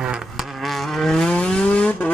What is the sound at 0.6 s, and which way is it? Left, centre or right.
Vehicle, centre.